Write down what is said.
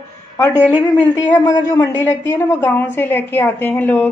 और डेली भी मिलती है, मगर जो मंडी लगती है ना वो गांव से लेके आते हैं लोग।